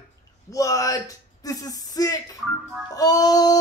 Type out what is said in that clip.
What? This is sick! Oh!